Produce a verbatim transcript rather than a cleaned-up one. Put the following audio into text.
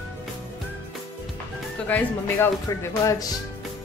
तो guys mummy का outfit देखो आज।